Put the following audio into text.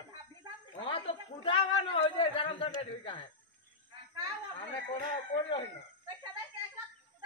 वहाँ तो कुदावा न हो जाए गरम से ढुका है। हमें कोनो कोई रही ना।